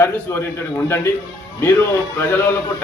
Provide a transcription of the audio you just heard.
Service oriented ఉండండి. మీరు ప్రజలకు.